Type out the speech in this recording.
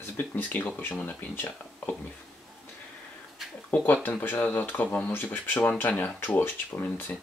zbyt niskiego poziomu napięcia ogniw. Układ ten posiada dodatkowo możliwość przełączania czułości pomiędzy